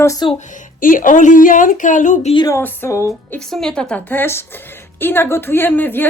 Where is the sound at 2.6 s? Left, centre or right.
Left.